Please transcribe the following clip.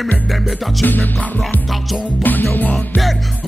Make them better change them character, jump on you want dead.